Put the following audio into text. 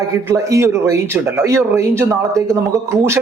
ആക്കിയിട്ടുള്ള ഈ ഒരു റേഞ്ച് ഉണ്ടല്ലോ, ഈ ഒരു റേഞ്ച് നാളത്തേക്ക് നമുക്ക് ക്രൂഷ്യൽ.